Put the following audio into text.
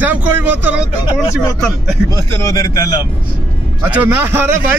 साहब कोई बोतल, कौन सी बोतल? बोतल उधर तालाब। अच्छा ना, अरे भाई।